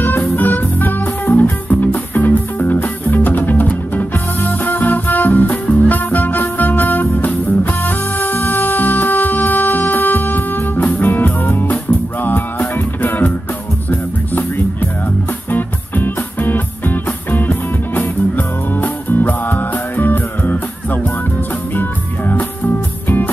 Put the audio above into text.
Low rider knows every street, yeah. Low rider, the one to meet, yeah.